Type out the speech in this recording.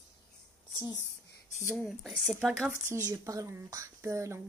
Si, c'est pas grave si je parle un peu.